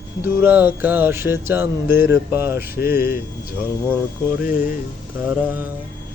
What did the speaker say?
দূরাকাশে চাঁদের পাশে ঝলমল করে তারা।